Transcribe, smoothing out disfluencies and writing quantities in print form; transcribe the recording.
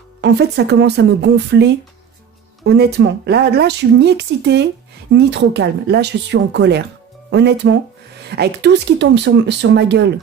En fait, ça commence à me gonfler, honnêtement. Là, je suis ni excitée, ni trop calme. Là, je suis en colère. Honnêtement, avec tout ce qui tombe sur ma gueule.